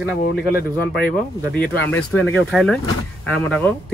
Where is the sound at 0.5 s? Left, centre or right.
Left.